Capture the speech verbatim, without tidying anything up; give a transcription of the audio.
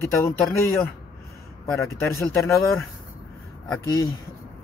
Quitado un tornillo para quitar ese alternador. Aquí.